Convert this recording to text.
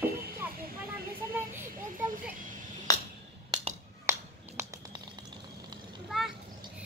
रुक जाती हूँ, पर हमेशा मैं एकदम से वाह।